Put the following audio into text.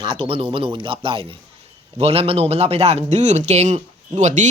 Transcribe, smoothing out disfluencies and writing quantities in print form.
หาตัวมโน มโนมันรับได้เนี่ย พวกนั้นมโนมันรับไม่ได้ มันดื้อ มันเก่ง มันอวดดี